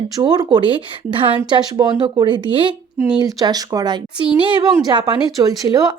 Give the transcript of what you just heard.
জোর করে ধান চাষ বন্ধ করে দিয়ে নীল চাষ করায়। চীনে এবং জাপানে চলছিল।